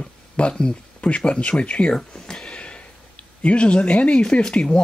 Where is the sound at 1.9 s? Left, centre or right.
Centre.